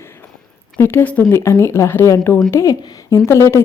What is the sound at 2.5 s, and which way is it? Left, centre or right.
A woman's voice, left.